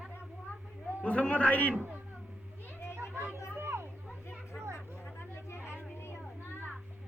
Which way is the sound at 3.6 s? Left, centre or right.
Right.